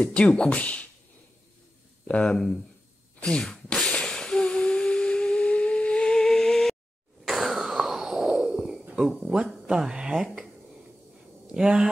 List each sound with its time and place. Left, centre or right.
0.1 s speech: centre
2.0 s speech: left
2.3 s speech: centre
3.9 s a sound: centre
7.2 s a sound: centre
9.0 s speech: centre
11.5 s speech: centre